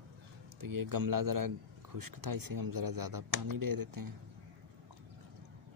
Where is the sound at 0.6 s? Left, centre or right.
Right.